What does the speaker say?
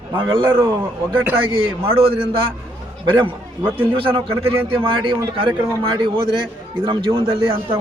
ನಾವೆಲ್ಲರೂ ಒಗ್ಗಟ್ಟಾಗಿ ಮಾಡುವುದರಿಂದ ಬರೀ ಇವತ್ತಿನ ದಿವಸ ನಾವು ಕನಕ ಜಯಂತಿ ಮಾಡಿ ಒಂದು ಕಾರ್ಯಕ್ರಮ ಮಾಡಿ ಹೋದರೆ ಇದು ನಮ್ಮ ಜೀವನದಲ್ಲಿ ಅಂತ.